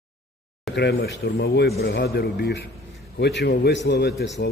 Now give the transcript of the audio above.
Окремої штурмової бригади «Рубіж» хочемо висловити слова.